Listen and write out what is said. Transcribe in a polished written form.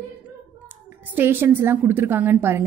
ஸ்டேஷன்ஸ்லாம் கொடுத்துருக்காங்கன்னு பாருங்கள்.